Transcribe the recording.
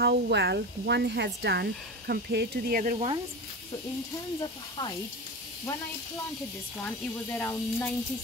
How well one has done compared to the other ones. So in terms of height, when I planted this one, it was around 90